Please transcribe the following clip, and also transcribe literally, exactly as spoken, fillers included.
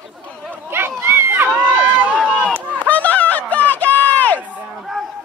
Come on, Baggers!